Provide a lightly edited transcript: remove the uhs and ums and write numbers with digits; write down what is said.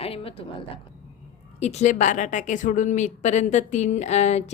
आणि मग तुम्हाला दाखव. इथले 12 टाके सोडून मी इथपर्यंत 3.